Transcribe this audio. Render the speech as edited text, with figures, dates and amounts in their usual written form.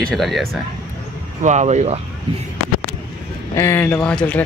शक्ल जैसा है। वाह भाई वाह। एंड वहाँ चल रहा है।